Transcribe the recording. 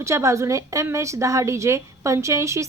च्या बाजूने MH 10 DJ 85.